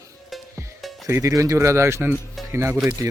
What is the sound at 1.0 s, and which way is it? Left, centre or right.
Speech, right.